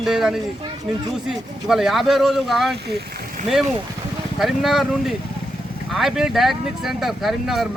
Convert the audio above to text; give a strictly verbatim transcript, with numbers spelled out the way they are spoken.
ఉండేదని మేము చూసి ఇవాళ యాభై రోజులు కాబట్టి మేము కరీంనగర్ నుండి Apple diagnostic centre Karimnagar.